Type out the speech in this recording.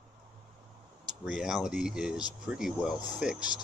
Reality is pretty well fixed.